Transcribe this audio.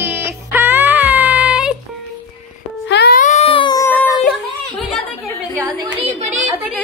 Hi! Hi! Wait, I'll take your video. I'll take your video. I'll take your